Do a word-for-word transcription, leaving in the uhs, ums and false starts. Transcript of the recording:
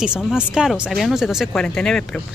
Sí, son más caros. Había unos de doce cuarenta y nueve, pero pues